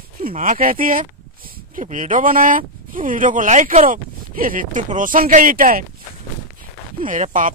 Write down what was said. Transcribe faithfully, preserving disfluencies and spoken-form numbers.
माँ कहती है कि वीडियो बनाया, वीडियो को लाइक करो, ये ऋतिक रोशन का ईटा है। मेरे पापा।